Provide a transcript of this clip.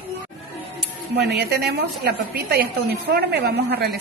Bueno, ya tenemos la papita, ya está uniforme. Vamos a realizar.